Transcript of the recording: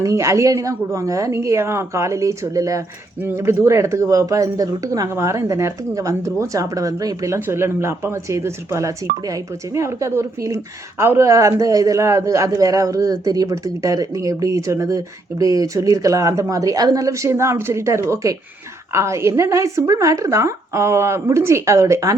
நீ அழியாணி தான் கூடுவாங்க. நீங்கள் ஏன் காலையிலேயே சொல்லலை? இப்படி தூர இடத்துக்கு போப்பா, இந்த ரூட்டுக்கு நாங்கள் வாரோம், இந்த நேரத்துக்கு இங்கே வந்துடுவோம், சாப்பிட வந்துடுவோம், இப்படிலாம் சொல்லணும்ல. அப்பா அம்மா செய்து வச்சிருப்பாளாச்சு, இப்படி ஆகிப்போச்சுன்னு அவருக்கு அது ஒரு ஃபீலிங். அவர் அந்த இதெல்லாம் அது அது வேற அவர் தெரியப்படுத்திக்கிட்டாரு. நீங்கள் எப்படி சொன்னது இப்படி சொல்லியிருக்கலாம் அந்த மாதிரி, அது நல்ல விஷயந்தான் அப்படி சொல்லிட்டாரு. ஓகே, என்னென்னா சிம்பிள் மேட்ரு தான், முடிஞ்சு அதோட.